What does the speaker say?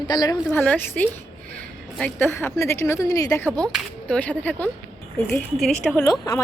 আল্লাহর রহমতে ভালো আছি। এই তো আপনাদের একটা নতুন জিনিস দেখাবো, তো সাথে থাকুন। এই যে জিনিসটা হলো আমার।